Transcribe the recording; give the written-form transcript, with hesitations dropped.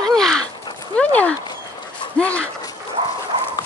Niunia, Niunia, Nela.